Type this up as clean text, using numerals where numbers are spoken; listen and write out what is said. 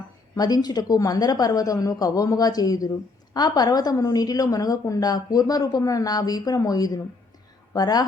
మదించుటకు మందర పర్వతమును కవ్వముగా చేయుదురు. ఆ పర్వతమును నీటిలో మునగకుండా కూర్మ రూపమున నా వీపున మోయుదును. వరాహ.